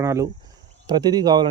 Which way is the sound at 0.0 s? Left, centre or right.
Centre.